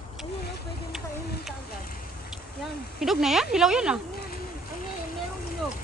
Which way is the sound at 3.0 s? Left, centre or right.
Centre.